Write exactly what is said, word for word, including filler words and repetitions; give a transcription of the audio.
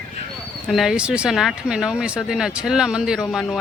અને આ ઈસવીસન આઠમી નવમી સદીના છેલ્લા મંદિરોમાંનું.